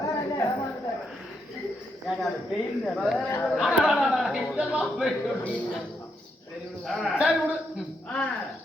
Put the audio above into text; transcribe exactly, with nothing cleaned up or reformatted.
ஏங்க, அது பெயின். அடடடடட, இதெல்லாம் பெரிய சரி விடு. ஆ.